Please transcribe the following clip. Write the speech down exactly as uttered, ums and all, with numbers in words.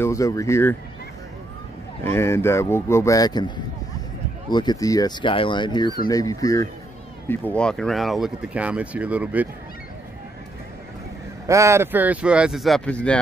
Hills over here, and uh, we'll go back and look at the uh, skyline here from Navy Pier. People walking around. I'll look at the comments here a little bit. Ah, the Ferris wheel has its up and downs.